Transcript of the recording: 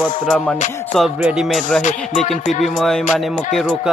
माने सब रेडीमेड रहे, लेकिन फिर भी मैं माने मोके रोका।